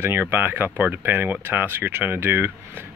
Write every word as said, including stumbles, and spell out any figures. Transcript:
In your backup, or depending what task you're trying to do.